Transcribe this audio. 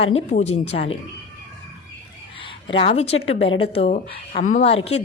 పూజించాలి. రావి చెట్టు బెరడుతో అమ్మవారికి.